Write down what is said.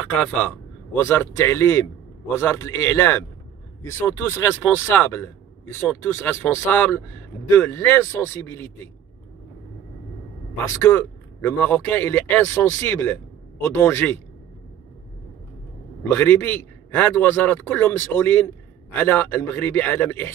الثقافة، وزارة التعليم، وزارة الإعلام، ils sont tous responsables. Ils sont tous responsables de l'insensibilité. Parce que le Marocain, il est insensible au danger. المغربي، هاد الوزارات كلهم مسؤولين على المغربي عدم.